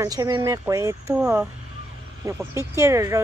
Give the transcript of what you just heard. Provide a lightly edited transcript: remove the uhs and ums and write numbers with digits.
Ntshe me me quav tuag, nyuam qhuav pib ciaj zoo zoo.